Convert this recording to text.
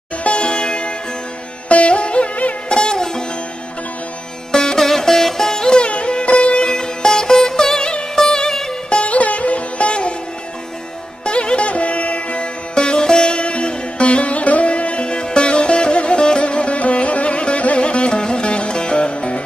(no speech)